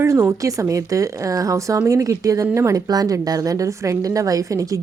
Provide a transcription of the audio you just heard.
നോക്കിയ സമയത്ത് ഹൗസ് വാമിങ്ങിന് കിട്ടിയത് തന്നെ മണി പ്ലാന്റ് ഉണ്ടായിരുന്നു. എന്റെ ഒരു ഫ്രണ്ടിന്റെ വൈഫ് എനിക്ക്